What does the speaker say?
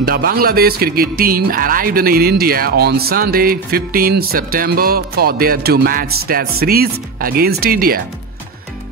The Bangladesh cricket team arrived in India on Sunday, 15 September for their two-match Test series against India.